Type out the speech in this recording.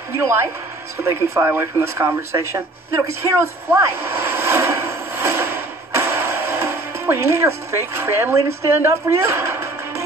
You know why? So they can fly away from this conversation. No, because heroes fly. What, you need your fake family to stand up for you?